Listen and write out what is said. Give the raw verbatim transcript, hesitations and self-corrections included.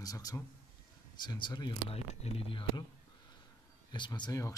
सक्छौँ सेन्सर, यो लाइट एलइडीहरू। यसमा चाहिँ।